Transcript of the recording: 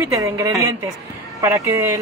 De ingredientes para que